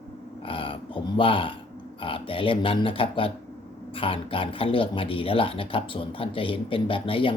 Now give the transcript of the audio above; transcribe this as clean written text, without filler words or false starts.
ผมว่า แต่เล่มนั้นนะครับก็ ผ่านการคัดเลือกมาดีแล้วล่ะนะครับ ส่วนท่านจะเห็นเป็นแบบไหนอย่าง